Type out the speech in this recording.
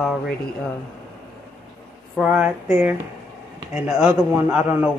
Already fried there. And the other one, I don't know.